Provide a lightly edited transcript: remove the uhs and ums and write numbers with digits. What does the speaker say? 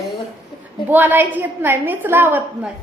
बोलायची येत नाही, मीच लावत नाही.